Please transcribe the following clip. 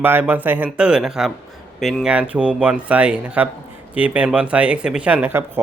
By Bonsai Hunter นะครับ เป็นงานโชว์บอนไซนะครับ Japan Bonsai Exhibition นะครับ.